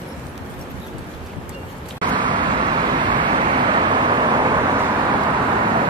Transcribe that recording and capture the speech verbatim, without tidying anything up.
(no speech)